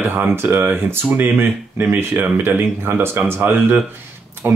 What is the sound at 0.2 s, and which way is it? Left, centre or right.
Speech, right.